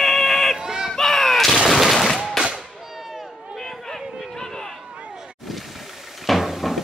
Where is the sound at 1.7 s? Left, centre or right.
Centre.